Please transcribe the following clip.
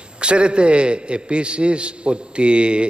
Ξέρετε επίσης ότι